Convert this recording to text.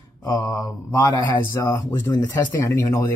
VADA was doing the testing. I didn't even know they